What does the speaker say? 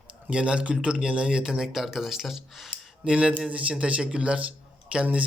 Genel kültür, genel yetenekte arkadaşlar. Dinlediğiniz için teşekkürler. Kendinize